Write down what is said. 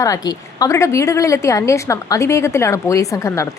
തയ്യാറാക്കി അവരുടെ വീടുകളിലെത്തിയ അന്വേഷണം അതിവേഗത്തിലാണ് പോലീസ് സംഘം നടത്തിയത്.